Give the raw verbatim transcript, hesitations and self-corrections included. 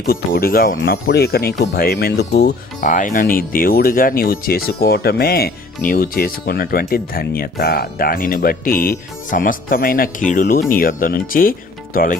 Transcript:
నీకు తోడుగా ఉన్నప్పుడు ఇక నీకు భయం ఎందుకు? ఆయన నీ దేవుడిగా నీవు చేసుకోవటమే నీవు చేసుకున్నటువంటి ధన్యత. దానిని బట్టి సమస్తమైన కీడులు నీ యొద్ద నుంచి తొలగి.